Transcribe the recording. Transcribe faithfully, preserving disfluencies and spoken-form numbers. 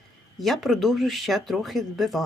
Я продовжу ще трохи збивати.